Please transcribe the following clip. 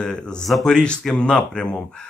Запорізьким напрямом.